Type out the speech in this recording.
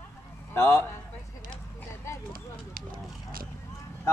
ต่อ